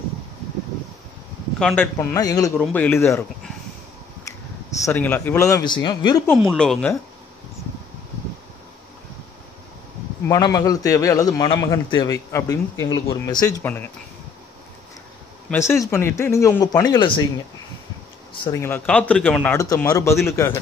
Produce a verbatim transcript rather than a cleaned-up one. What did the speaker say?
Contact பண்ணால் எங்களுக்கு ரொம்ப எளிதாக இருக்கும். சரிங்களா? இவ்வளோதான் விஷயம். விருப்பம் உள்ளவங்க மணமகள் தேவை அல்லது மணமகன் தேவை அப்படின்னு எங்களுக்கு ஒரு மெசேஜ் பண்ணுங்கள். மெசேஜ் பண்ணிவிட்டு நீங்கள் உங்கள் பணிகளை செய்யுங்க. சரிங்களா? காத்திருக்க வேண்டாம் அடுத்த மறுபதிலுக்காக.